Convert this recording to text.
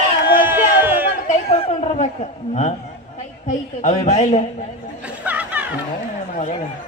Mostly ಅವ್ರ ಸಂಬಂಧ ಕೈ ಕೊಳ್ಕೊಂಡಿರ್ಬೇಕು. ಹಾ? ಕೈ ಕೈ ಕೈ. ಅವೇ ಬಾಯಿಲೆ. ಮಗಳ.